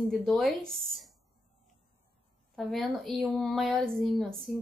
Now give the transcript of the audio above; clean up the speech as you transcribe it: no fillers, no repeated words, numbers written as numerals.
De dois, tá vendo? E um maiorzinho, assim.